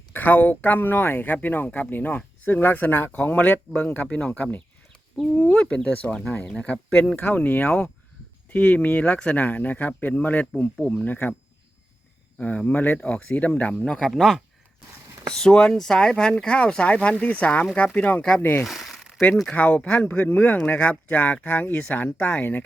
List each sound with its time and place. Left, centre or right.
0.1 s speech: left
12.4 s speech: left
13.0 s speech: centre
18.6 s a sound: centre
19.5 s speech: left